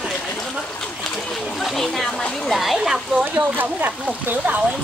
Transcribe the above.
Có khi nào mà đi lễ là vừa vô không gặp một tiểu đội.